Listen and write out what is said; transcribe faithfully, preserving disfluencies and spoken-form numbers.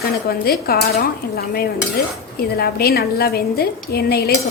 சிக்கனுக்கு வந்து காரம் எல்லாமே வந்து இதில் அப்படியே நல்லா வெந்து எண்ணெயிலே.